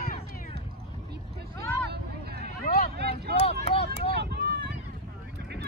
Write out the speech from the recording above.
Drop, guys, drop, drop, drop.